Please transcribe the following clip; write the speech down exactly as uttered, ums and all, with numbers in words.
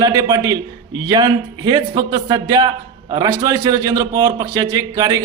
खलाटे पाटील यां हेच फक्त सध्या राष्ट्रवादी शरदचंद्र पवार पक्षाचे कार्य.